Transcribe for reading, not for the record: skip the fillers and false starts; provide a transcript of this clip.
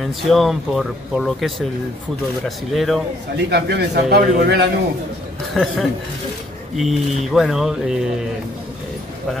Mención por lo que es el fútbol brasilero. Salí campeón en San Pablo y volví a Lanús. Y bueno, para